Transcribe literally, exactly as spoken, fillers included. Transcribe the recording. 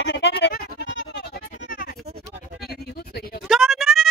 Go.